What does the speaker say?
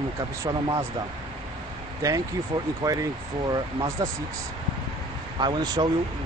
Capistrano Mazda. Thank you for inquiring for Mazda 6. I want to show you